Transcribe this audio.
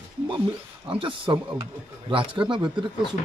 मग आमच्या राजकारणाव्यतिरिक्त सुद्धा.